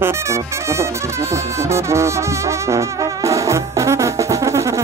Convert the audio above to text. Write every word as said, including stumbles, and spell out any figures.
(no speech)